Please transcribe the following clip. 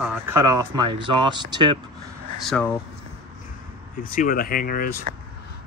Cut off my exhaust tip, so you can see where the hanger is.